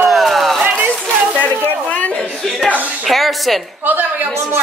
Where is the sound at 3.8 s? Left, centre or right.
Right.